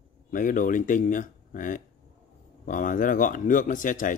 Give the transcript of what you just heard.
Mấy cái đồ linh tinh nữa. Đấy. Bỏ vào rất là gọn, nước nó sẽ chảy.